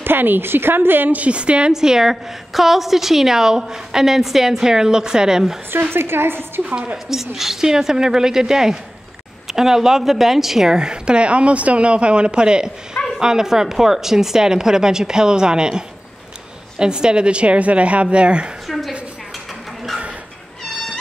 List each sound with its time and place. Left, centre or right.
0.0 s a woman's voice: right
1.1 s a woman's voice: right
1.7 s a woman's voice: centre
5.7 s a woman's voice: right
7.1 s a woman's voice: centre; by 18.5 s right
18.7 s a sound: centre